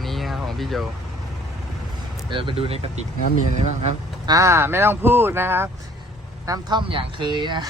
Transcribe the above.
นี่นะของพี่โจ เดี๋ยวเราไปดูในกระติกนะครับมีอะไรบ้างครับ ไม่ต้องพูดนะครับ น้ำท่อมอย่างเคยนะ